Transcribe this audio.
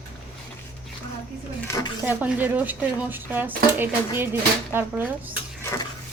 এখন যে রোস্টের মশলা আছে এটা দিয়ে দিব, তারপরে।